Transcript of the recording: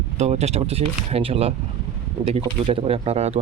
তো চেষ্টা করতেছি ইনশাল্লাহ, দেখি কতদূর যেতে পারি। আপনারা দোয়া।